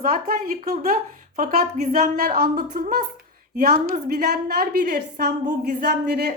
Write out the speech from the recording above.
Zaten yıkıldı. Fakat gizemler anlatılmaz. Yalnız bilenler bilir. Sen bu gizemleri